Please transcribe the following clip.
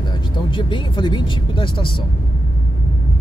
Então, um dia bem, eu falei, bem típico da estação.